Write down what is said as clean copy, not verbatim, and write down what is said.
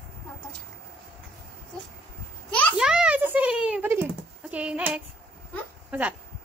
No, don't check. This? This? Yeah, it's the same. Put it here. Okay, next. Huh? What's that?